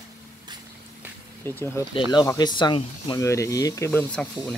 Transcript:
Thì trường hợp để lâu hoặc hết xăng, mọi người để ý cái bơm xăng phụ này.